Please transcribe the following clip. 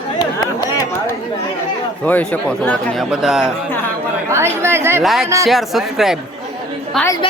જોઈ શકો છો તમે આ બધા. Like, share, subscribe.